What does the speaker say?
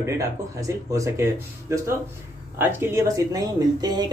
Update आपको हासिल हो सके। दोस्तों आज के लिए बस इतना ही, मिलते हैं।